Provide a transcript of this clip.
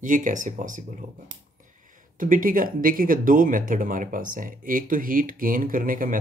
ये कैसे पॉसिबल होगा? तो बेटी का देखिएगा, दो मेथड हमारे पास हैं। एक तो हीट गेन करने का।